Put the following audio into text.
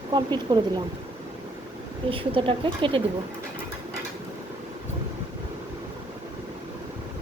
Complete করে দিলাম। এই সুতোটাকে কেটে দিব।